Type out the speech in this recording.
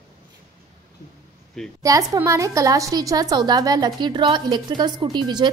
त्याचप्रमाणे कलाश्रीच्या 14व्या lucky draw electrical scooty विजेता.